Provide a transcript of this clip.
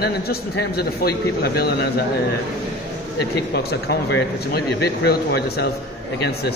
And then just in terms of the fight, people are billing as a kickboxer convert, which might be a bit cruel towards yourself against a